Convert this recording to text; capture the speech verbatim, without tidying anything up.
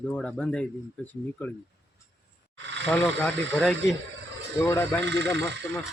દોરડા બંધાઈ દઈને પછી નીકળીએ. ચાલો, ગાડી ભરાઈ ગઈ, દોરડા બાંધી દીધા મસ્ત મસ્ત.